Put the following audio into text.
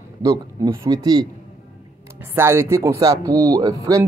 Donk nou swete sa rete konsa pou Frantz.